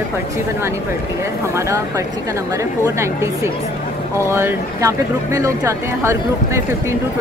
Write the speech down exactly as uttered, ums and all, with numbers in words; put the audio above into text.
पर्ची बनवानी पड़ती है। हमारा पर्ची का नंबर है four ninety six और यहाँ पे ग्रुप में लोग जाते हैं। हर ग्रुप में फिफ्टीन टू।